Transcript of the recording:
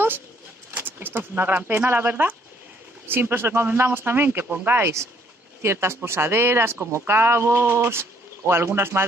Esto es una gran pena, la verdad. Siempre os recomendamos también que pongáis ciertas posaderas como cabos o algunas